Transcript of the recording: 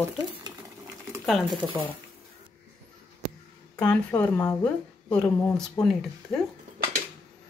போட்டு கலந்துக்க போகிறோம். கார்ன்ஃப்ளவர் மாவு ஒரு 3 ஸ்பூன் எடுத்து.